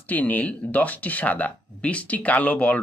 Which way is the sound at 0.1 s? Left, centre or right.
Centre.